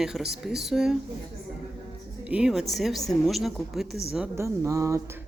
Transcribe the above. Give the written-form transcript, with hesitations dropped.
Їх розписує. І оце все можна купити за донат.